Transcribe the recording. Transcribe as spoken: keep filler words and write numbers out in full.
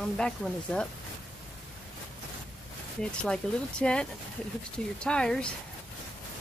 The back one is up. It's like a little tent. It hooks to your tires.